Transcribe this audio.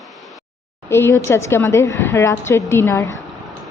এই হচ্ছে আজকে আমাদের রাত্রের ডিনার।